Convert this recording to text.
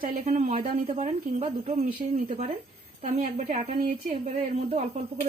চাইলে এখানে ময়দা নিতে পারেন কিংবা দুটো মিশিয়ে নিতে পারেন। তো আমি এক বাটি আটা নিয়েছি। এবারে এর মধ্যে অল্প অল্প করে